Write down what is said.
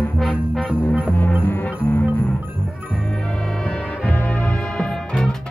(no speech)